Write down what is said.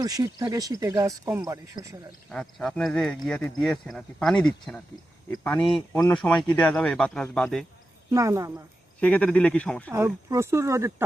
শীত থাকে, শীতে গাছ কম বাড়ে শসার আর কি। আচ্ছা, আপনি যে ইয়াতে দিয়েছেন আর কি, পানি দিচ্ছেন আর কি, এই পানি অন্য সময় কি দেওয়া যাবে বাতরাজ বাদে? না না না, সেক্ষেত্রে দিলে কি সমস্যা হবে? আর প্রচুর রোদের।